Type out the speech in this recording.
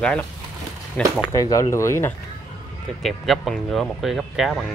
Gái lắm. Nè, một cây gỡ lưỡi nè, cái kẹp gấp bằng nhựa, một cái gấp cá bằng.